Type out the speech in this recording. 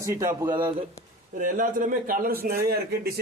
டாப்புக்கு அதாவது இதில் எல்லாத்துலேயுமே கலர்ஸ் நிறைய இருக்குது.